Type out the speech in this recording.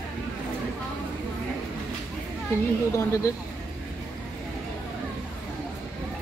Can you hold on to this?